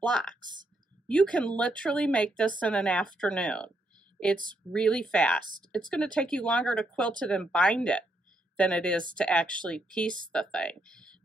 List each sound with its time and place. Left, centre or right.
0.0 s a woman's voice: centre